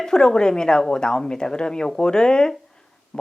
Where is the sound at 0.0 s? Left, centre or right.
Centre.